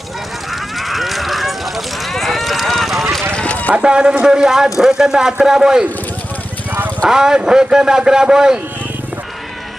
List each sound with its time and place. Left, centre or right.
0.8 s a sound: centre
2.1 s run: centre
3.3 s run: left
3.7 s speech: centre
7.1 s speech: centre